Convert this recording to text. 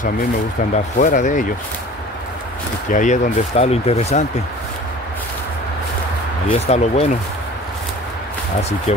A mí me gusta andar fuera de ellos, y que ahí es donde está lo interesante. Ahí está lo bueno. Así que